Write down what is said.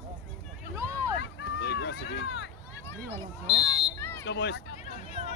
Play aggressive, E. Let's go, boys.